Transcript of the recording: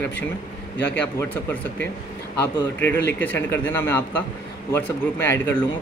Description में जाके आप व्हाट्सअप कर सकते हैं। आप ट्रेडर लिख के सेंड कर देना, मैं आपका व्हाट्सअप ग्रुप में ऐड कर लूँगा।